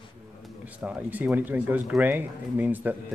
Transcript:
Start. You see when it goes grey, it means that